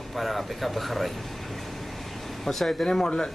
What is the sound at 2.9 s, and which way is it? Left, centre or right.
Speech, left.